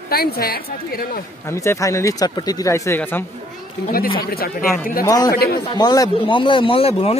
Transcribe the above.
Time छ यार साथी, हेर न। हामी चाहिँ फाइनली चटपटीतिर आइसकेका छौँ। तिमी कति चटपटे चटपटे यार, तिमी त। मनलाई भुलाउनै।